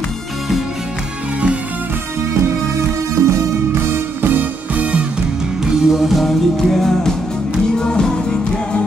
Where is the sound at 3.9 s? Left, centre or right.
Right.